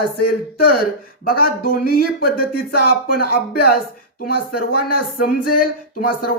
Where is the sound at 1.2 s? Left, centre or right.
Left.